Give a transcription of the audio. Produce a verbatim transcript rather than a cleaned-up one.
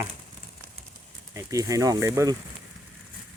ให้พี่ให้น้องได้เบิ้ง